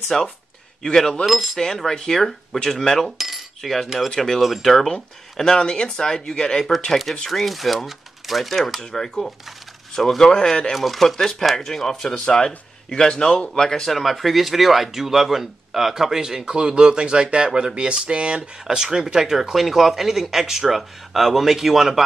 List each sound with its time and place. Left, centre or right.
0.1 s speech: centre
1.2 s speech: centre
1.9 s speech: centre
7.2 s speech: centre
9.0 s speech: centre
10.7 s speech: centre